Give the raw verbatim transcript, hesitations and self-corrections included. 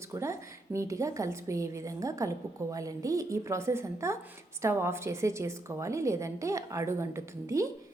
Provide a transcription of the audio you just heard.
కూడా నీట్గా కలిసిపోయే విధంగా కలుపుకోవాలండి. ఈ ప్రాసెస్ అంతా స్టవ్ ఆఫ్ చేసే చేసుకోవాలి, లేదంటే అడుగంటుతుంది.